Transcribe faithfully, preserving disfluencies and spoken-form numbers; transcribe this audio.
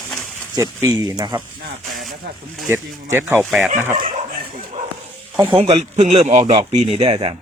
เจ็ดปีนะครับ หน้าแปดแล้วถ้าสมบูรณ์ เจ็ด จริงประมาณ เจ็ดเข่าแปดนะครับ หน้าสิบ ของผมก็เพิ่งเริ่มออกดอกปีนี้ได้อาจารย์